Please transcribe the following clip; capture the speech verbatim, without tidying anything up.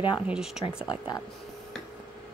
Out and he just drinks it like that.